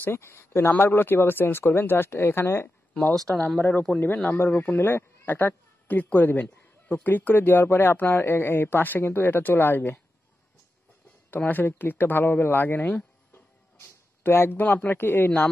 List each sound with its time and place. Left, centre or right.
0.0 s speech: left
3.3 s speech: left
5.2 s a woman's voice: left
11.2 s speech: left
13.7 s a sound: left
14.6 s speech: left